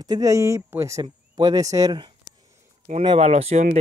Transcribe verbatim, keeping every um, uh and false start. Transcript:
Partir de ahí, pues puede ser una evaluación de